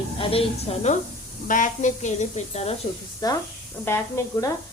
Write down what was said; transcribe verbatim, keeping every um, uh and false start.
అదే ఇచ్చాను. Back neck ఏది పెట్టానో చూపిస్తా. బ్యాక్ నెక్ కూడా.